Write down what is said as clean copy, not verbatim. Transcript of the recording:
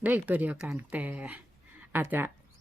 เลขตัวเดียวกันแต่ อาจจะ